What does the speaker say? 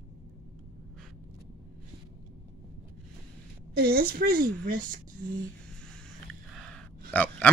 It is pretty risky. Oh, I'm